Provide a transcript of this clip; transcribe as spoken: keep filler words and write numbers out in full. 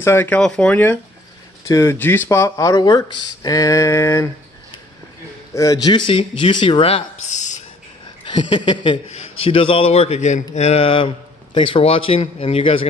Inside California to G-Spot Autoworks and uh, Juicy, Juicy Wraps. She does all the work again. And um, thanks for watching, and you guys are gonna